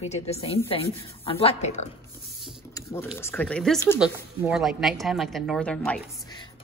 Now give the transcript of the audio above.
We did the same thing on black paper. We'll do this quickly. This would look more like nighttime, like the northern lights.